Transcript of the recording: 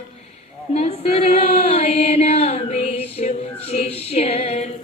നസറായനാമേശു ശിഷ്യർ.